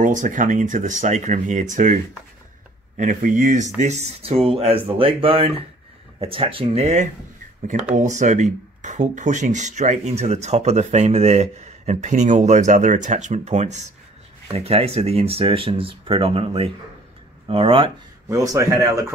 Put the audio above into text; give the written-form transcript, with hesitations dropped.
We're also coming into the sacrum here too. And if we use this tool as the leg bone, attaching there, we can also be pushing straight into the top of the femur there and pinning all those other attachment points. Okay, so the insertions predominantly. All right, we also had our lacrosse.